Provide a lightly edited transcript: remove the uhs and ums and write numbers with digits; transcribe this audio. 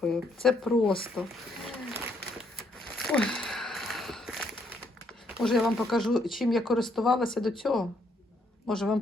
Це просто. Ой. Може, я вам покажу, чим я користувалася до цього? Може, вам.